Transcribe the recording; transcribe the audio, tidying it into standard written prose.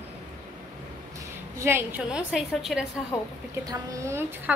Gente, eu não sei se eu tiro essa roupa, porque tá muito calor.